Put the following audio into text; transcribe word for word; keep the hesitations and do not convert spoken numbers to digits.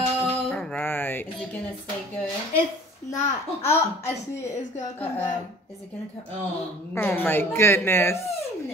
All right. Is it gonna stay good? It's not. Oh, I see it. It's gonna come Uh-oh. back. Is it gonna come? Oh, no. Oh my goodness.